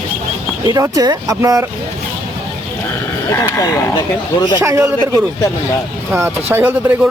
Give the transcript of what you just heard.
এটা হচ্ছে আপনার এটা শাহিওয়াল, দেখেন গরু দেখেন। শাহিওয়াল জাতের গরু। বুঝতে পারবেন ভাই। আচ্ছা, শাহিওয়াল জাতের এই গরু।